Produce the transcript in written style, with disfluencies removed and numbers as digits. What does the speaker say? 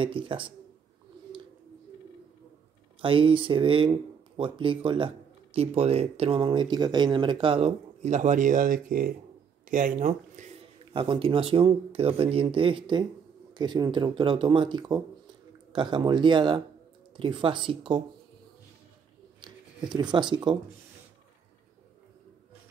Magnéticas. Ahí se ven o explico los tipos de termomagnética que hay en el mercado y las variedades que hay, ¿no? A continuación quedó pendiente este, que es un interruptor automático, caja moldeada, trifásico, es trifásico.